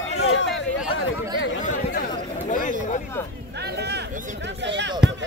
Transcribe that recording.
Es entre ustedes dos, ¿ok?